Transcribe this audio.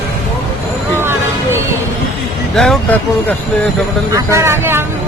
যাই হোক, তারপর আসলে ব্যাপারটা হলো আসার আগে আমি।